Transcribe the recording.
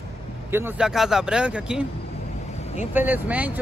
Aqui nos da Casa Branca aqui. Infelizmente,